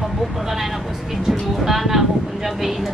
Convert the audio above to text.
Pabook ra kanay ako schedule, mangutana ako kung ba ila.